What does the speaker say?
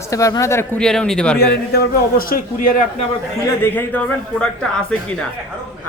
আসতে পারবে না, তারা কুরিয়ারেও নিতে পারবে। কুরিয়ারে নিতে পারবে অবশ্যই। কুরিয়ারে আপনি আবার খুলে দেখে নিতে পারবেন প্রোডাক্টটা আছে কিনা।